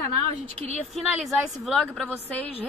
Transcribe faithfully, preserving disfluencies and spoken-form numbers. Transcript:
Canal, a gente queria finalizar esse vlog pra vocês.